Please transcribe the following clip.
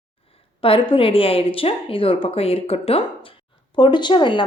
பருப்பு ரெடி ஆயிடுச்சு. இது ஒரு பக்கம் இருக்கட்டும். பொடிச்ச வெல்லம்.